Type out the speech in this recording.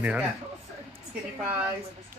Skinny fries.